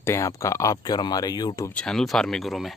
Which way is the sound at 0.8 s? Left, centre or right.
Left.